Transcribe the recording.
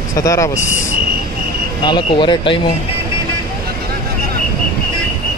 Satara bus 4:30 time.